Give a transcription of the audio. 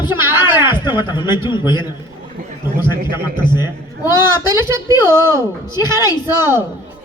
সময় আওয়াজ আরে আস্তে কথা কই, চুম কই না তো হোসান কিটা মারতাছে। ও তাহলে সত্যি ও শিখারাইছো।